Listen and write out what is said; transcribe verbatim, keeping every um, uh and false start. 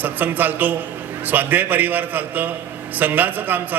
सत्संग चालतो, स्वाध्याय परिवार चालतं, संघाचं काम चालतं.